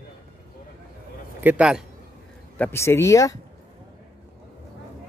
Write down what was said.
¿Qué tal? Tapicería.